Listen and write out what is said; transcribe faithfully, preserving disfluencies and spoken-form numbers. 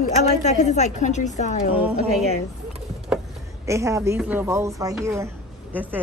I like that because it's like country style. Mm-hmm. Okay, yes. They have these little bowls right here that says.